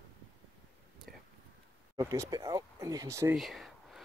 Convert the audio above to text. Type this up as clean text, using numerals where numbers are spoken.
Yeah. Dug this bit out and you can see.